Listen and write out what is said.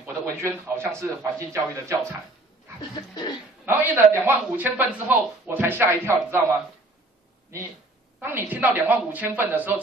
我的文宣好像是环境教育的教材。然后印了25,000份之后，我才吓一跳，你知道吗？当你听到25,000份的时候。